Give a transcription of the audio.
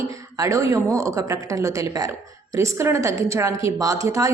అడోయోమో ఒక ప్రకటనలో తెలిపారు. రిస్కులను తగ్గించడానికి బాధ్యత.